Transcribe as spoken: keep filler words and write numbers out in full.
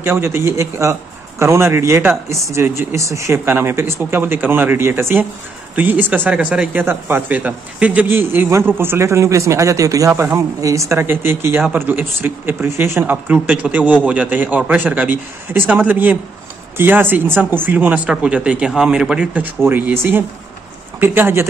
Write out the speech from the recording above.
क्या हो जाता है, ये एक कोरोना रेडिएटा इस इस शेप का नाम है। फिर इसको क्या बोलते हैं, कोरोना रेडिएटा, सही है। तो ये इसका सारा का सारा क्या था, पाथवे था। फिर जब ये वेंट्रोपोस्टेरोलेटरल न्यूक्लियस में आ जाते हैं तो यहाँ पर हम इस तरह कहते हैं कि यहाँ पर जो appreciation of crude touch होते हैं वो हो जाते हैं, और प्रेशर का भी। इसका मतलब ये कि यहाँ से इंसान को फील होना स्टार्ट हो जाता है कि हाँ मेरे बॉडी टच हो रही है, सही है। फिर कहा जाता है।